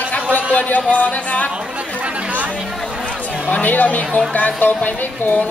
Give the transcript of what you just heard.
ครับคนละตัวเดียวพอนะครับ ตอนนี้เรามีโครงการโตไปไม่โกง